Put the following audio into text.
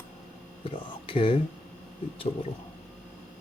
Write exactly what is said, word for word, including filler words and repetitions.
이렇게 이쪽으로.